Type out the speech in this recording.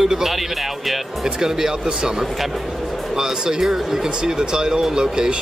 Not even out yet. It's going to be out this summer. Okay. So here you can see the title and location.